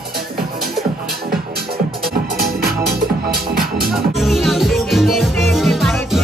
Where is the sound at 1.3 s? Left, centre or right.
Right.